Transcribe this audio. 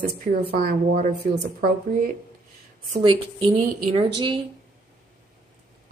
As purifying water feels appropriate. Flick any energy.